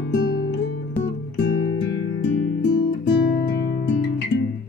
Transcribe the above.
(no speech)